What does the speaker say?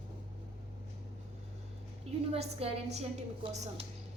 Universe guidance ఏంటి మీకోసం?